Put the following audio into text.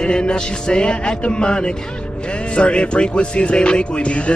And now she say I act demonic. Certain frequencies they link, we need to.